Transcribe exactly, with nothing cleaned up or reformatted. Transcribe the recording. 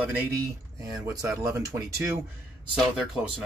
eleven eighty, and what's that, eleven twenty-two. So they're close enough.